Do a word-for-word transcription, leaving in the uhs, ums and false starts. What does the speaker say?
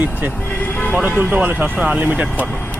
দিচ্ছে, ফটো তুলতে বলে সবসময়, আনলিমিটেড ফটো।